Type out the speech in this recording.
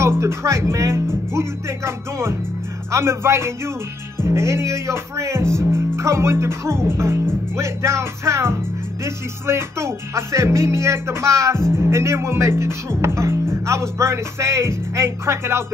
Off the crack, man. Who you think I'm doing? I'm inviting you and any of your friends. Come with the crew. Went downtown, then she slid through. I said, meet me at the Mosque, and then we'll make it true. I was burning sage, ain't cracking out the